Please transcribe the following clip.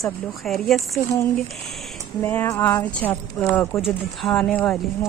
सब लोग खैरियत से होंगे। मैं आज आपको जो दिखाने वाली हूँ।